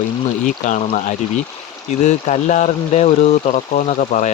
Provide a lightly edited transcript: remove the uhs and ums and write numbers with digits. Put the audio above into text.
ഇന്ന് ഈ കാണുന്ന അരുവി ഇത് കല്ലാറിന്റെ ഒരു തുടക്കമെന്നൊക്കെ പറയാം.